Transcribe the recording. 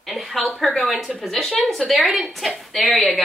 And help her go into position. So there I didn't tip. There you